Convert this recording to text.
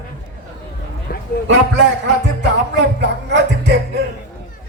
รอบแรก53รอบหลัง57เนี่ย